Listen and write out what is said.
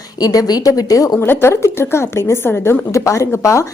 இந்த வீட்டை விட்டு உங்களை துரத்திட்டு இருக்கா அப்படின்னு சொன்னதும், இங்க பாருங்கப்பா,